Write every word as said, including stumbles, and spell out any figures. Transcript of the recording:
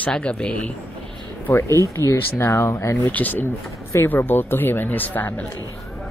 Saga Bay for eight years now, and which is in favorable to him and his family.